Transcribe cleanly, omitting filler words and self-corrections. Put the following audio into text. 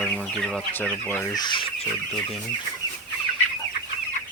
মুরগির বাচ্চার বয়স 14 দিন।